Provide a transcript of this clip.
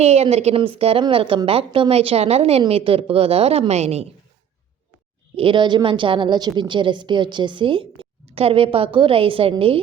అందరికీ నమస్కారం. Welcome back to my channel. నేను మీ తూర్పుగోదావరి అమ్మాయిని. ఈరోజు మన ఛానల్లో చూపించే రెసిపీ వచ్చేసి కరివేపాకు రైస్ అండి.